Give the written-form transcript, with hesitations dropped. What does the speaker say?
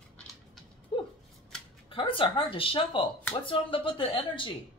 Whew. Cards are hard to shuffle. What's wrong with the energy?